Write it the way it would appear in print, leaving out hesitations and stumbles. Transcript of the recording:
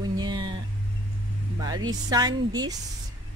Punya barisan disc.